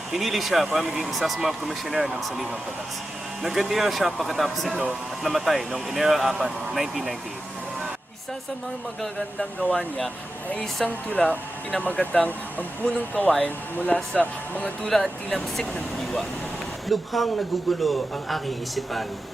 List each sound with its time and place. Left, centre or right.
0.1 s speech: centre
10.8 s speech: left
14.8 s speech: centre